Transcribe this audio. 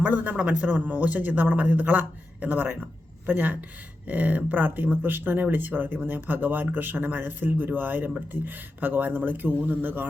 നമ്മൾ തന്നെ നമ്മുടെ മനസ്സിൽ മോശം ചിന്ത നമ്മുടെ മനസ്സിൽ കള എന്ന് പറയണം. ഇപ്പം ഞാൻ പ്രാർത്ഥിക്കുമ്പോൾ കൃഷ്ണനെ വിളിച്ച് പ്രാർത്ഥിക്കുമ്പോൾ ഞാൻ ഭഗവാൻ കൃഷ്ണനെ മനസ്സിൽ ഗുരുവായൂരമ്പലത്തിൽ ഭഗവാൻ നമ്മൾ ക്യൂ നിന്ന് കാണും.